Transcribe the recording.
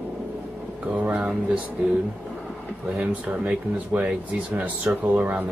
Go around this dude. Let him start making his way, because he's going to circle around the